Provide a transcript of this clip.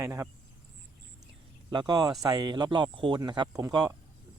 นะครับ แล้วก็ใส่รอบๆโคนนะครับ ผมก็